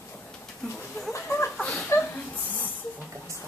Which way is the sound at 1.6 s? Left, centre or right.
Centre.